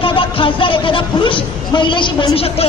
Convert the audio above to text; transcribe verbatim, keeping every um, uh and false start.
एखादा खासदार, एखादा पुरुष महिलेशी बोलू शकतो.